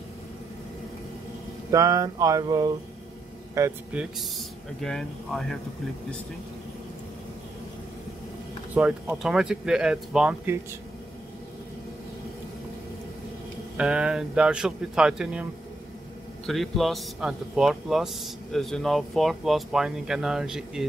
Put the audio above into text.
Then I will add peaks. Again, I have to click this thing. So it automatically adds one peak. And there should be titanium 3 plus and 4 plus. As you know, 4 plus binding energy